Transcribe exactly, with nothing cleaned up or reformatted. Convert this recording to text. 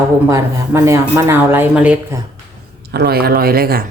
ภูมิบ้านค่ะมะนาวมะนาวไร้เมล็ดค่ะ อร่อยอร่อยเลยค่ะ